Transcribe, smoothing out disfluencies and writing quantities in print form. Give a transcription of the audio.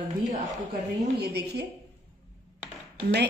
भी आपको कर रही हूँ। ये देखिए, मैं